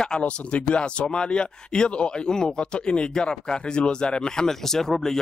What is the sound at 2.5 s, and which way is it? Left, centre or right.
Speech, left.